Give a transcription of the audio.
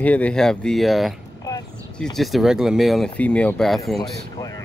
Here they have the, these just the regular male and female bathrooms.